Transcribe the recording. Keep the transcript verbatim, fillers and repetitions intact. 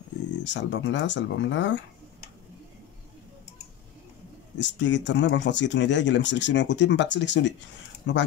E sa l ban m la, sa l ban m la. Espere tann mwen, ban m fè yon ti retounen dèyè, gen lè m seleksyone yon kote, m pa t seleksyone. Nou pa.